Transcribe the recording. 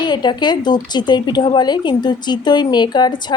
এটাকে দুধ চিতই পিঠা বলে, কিন্তু চিতই মেকার ছাড়া।